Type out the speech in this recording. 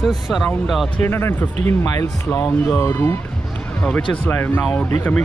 This is around 315 miles long route, which is like now decommissioned.